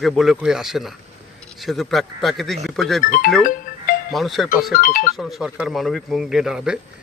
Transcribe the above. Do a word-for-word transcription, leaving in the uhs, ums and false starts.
বলে কয়ে আসে না, সেহেতু প্রাকৃতিক বিপর্যয় ঘটলেও মানুষের পাশে প্রশাসন, সরকার মানবিক মুখ নিয়ে দাঁড়াবে।